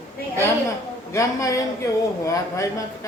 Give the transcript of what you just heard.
ગામમાં એમ કે ઓહો, આ ભાઈમાં.